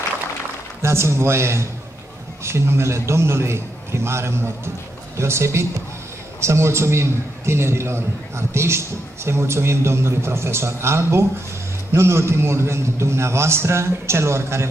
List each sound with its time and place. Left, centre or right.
0.8 s a man's voice: right